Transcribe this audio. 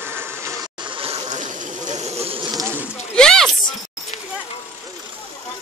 Yes!